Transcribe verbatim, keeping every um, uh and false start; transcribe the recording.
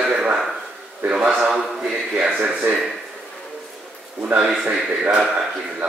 Guerra, pero más aún tiene que hacerse una vista integral a quienes la